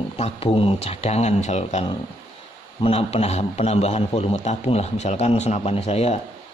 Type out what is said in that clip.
tabung cadangan, misalkan penambahan volume tabung lah. Misalkan senapannya saya